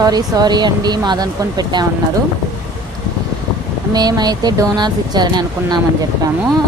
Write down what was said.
Sorry sorry అండి, మాదనుకొని పెట్టామన్నారు. మేమైతే donors ఇచ్చారని అనుకున్నామని చెప్పాము.